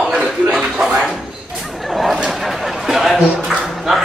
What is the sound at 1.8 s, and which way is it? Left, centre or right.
A man's voice, centre.